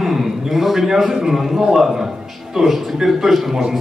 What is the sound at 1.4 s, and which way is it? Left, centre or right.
A woman's voice, centre.